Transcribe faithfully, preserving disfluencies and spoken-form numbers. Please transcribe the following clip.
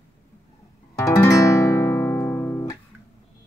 (no speech)